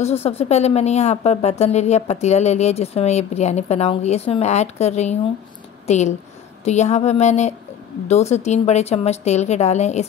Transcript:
दोस्तों सबसे पहले मैंने यहाँ पर बर्तन ले लिया, पतीला ले लिया जिसमें मैं ये बिरयानी बनाऊंगी। इसमें मैं ऐड कर रही हूँ तेल। तो यहाँ पर मैंने 2 से 3 बड़े चम्मच तेल के डाले।